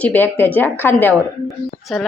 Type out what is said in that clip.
Bag त्याच्या खांद्यावर. चला.